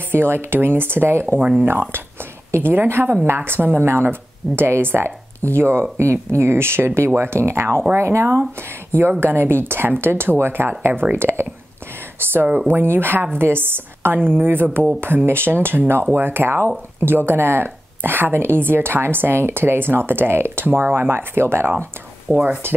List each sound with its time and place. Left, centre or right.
0.1 s speech: right
7.9 s speech: right
9.2 s speech: right